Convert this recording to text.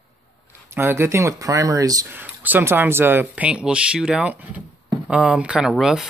Good thing with primer is sometimes paint will shoot out kind of rough.